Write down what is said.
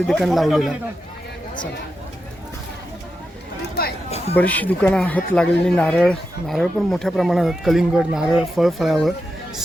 ठिकाण लावलेलं. चला, बरीचशी दुकानं हात लागलेली. नारळ, नारळ पण मोठ्या प्रमाणात आहेत. कलिंगड, नारळ, फळफळावळ.